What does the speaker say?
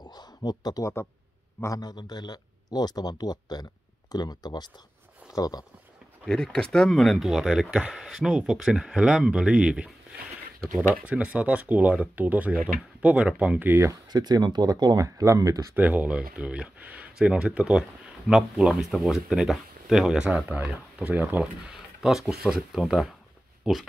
Mutta mähän näytän teille loistavan tuotteen kylmyyttä vastaan. Katsotaan. Elikkäs tämmönen tuote, elikkä Snowfoxin lämpöliivi. Ja sinne saa taskuun laitettua tosiaan ton powerbankin ja sit siinä on kolme lämmitystehoa löytyy. Ja siinä on sitten tuo nappula, mistä voi sitten niitä tehoja säätää. Ja tosiaan tuolla taskussa sitten on tää USB.